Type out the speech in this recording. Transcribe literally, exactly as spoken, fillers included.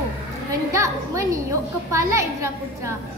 Hendak meniup kepala Indra Putra.